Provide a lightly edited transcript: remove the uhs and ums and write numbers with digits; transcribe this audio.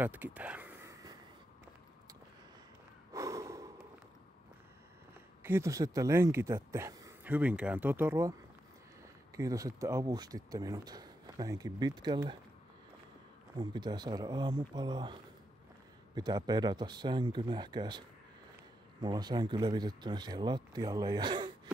Pätkitään. Kiitos, että lenkitätte Hyvinkään Totoroa. Kiitos, että avustitte minut näinkin pitkälle. Mun pitää saada aamupalaa. Pitää pedata sänky, nähkääs. Mulla on sänky levitettynä siihen lattialle ja